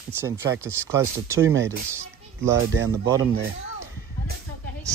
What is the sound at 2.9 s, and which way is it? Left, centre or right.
Speech, centre.